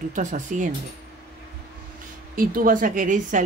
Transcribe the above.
Tú estás haciendo. Y tú vas a querer salir.